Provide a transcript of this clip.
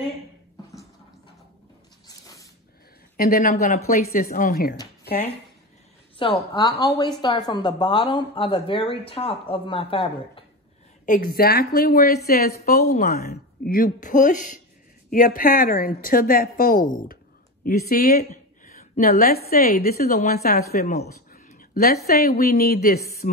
And then I'm gonna place this on here, okay? So I always start from the bottom or the very top of my fabric. Exactly where it says fold line, you push your pattern to that fold. You see it? Now let's say this is a one size fit most. Let's say we need this.